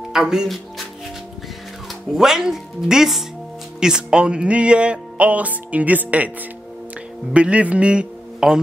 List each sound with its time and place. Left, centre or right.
0.1 s speech: centre
2.1 s speech: centre
3.8 s music: centre
7.3 s a man's voice: centre